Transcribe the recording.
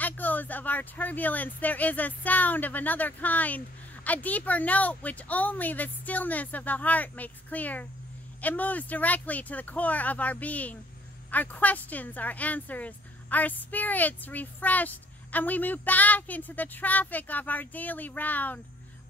Echoes of our turbulence, there is a sound of another kind, a deeper note which only the stillness of the heart makes clear. It moves directly to the core of our being. Our questions are answers, our spirits refreshed, and we move back into the traffic of our daily round.